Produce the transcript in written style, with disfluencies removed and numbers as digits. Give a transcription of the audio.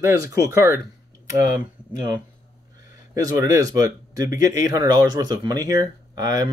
That is a cool card. You know, it is what it is, but did we get $800 worth of money here? I'm